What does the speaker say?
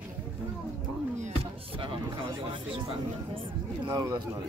待会儿我们看完这个去吃饭。 No, that's not.